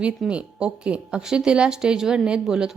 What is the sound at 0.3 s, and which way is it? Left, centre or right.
A woman's voice, right.